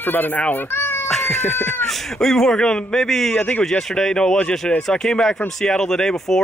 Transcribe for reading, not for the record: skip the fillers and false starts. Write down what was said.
For about an hour. We've been working on maybe, I think it was yesterday. No, it was yesterday. So I came back from Seattle the day before.